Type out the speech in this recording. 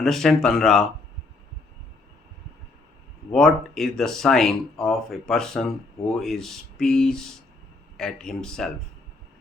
Understand, Panra, what is the sign of a person who is peace at himself?